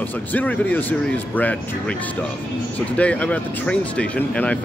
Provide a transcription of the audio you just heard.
Auxiliary video series, Brad Drinks Stuff. So today I'm at the train station and I